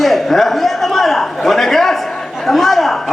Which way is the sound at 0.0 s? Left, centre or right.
Centre.